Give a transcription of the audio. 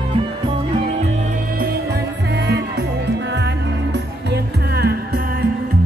คงมีเงินแสนผูกพันเคียงข้างกัน